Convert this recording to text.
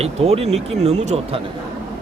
이 돌이 느낌 너무 좋다네.